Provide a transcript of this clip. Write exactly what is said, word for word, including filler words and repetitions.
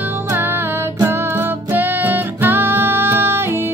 My cup and I.